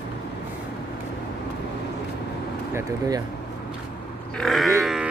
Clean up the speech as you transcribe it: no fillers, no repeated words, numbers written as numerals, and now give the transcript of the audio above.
Lihat dulu ya. Jadi.